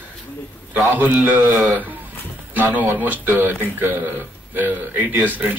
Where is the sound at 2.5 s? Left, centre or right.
Right.